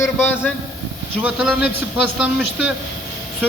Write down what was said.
Bazen cıvataların hepsi paslanmıştı.